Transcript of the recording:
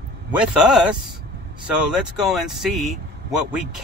With us. So let's go and see what we